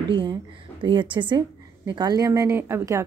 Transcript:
हैं, तो ये अच्छे से निकाल लिया मैंने। अब क्या।